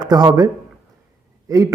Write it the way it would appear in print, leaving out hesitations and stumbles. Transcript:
হবে। এই।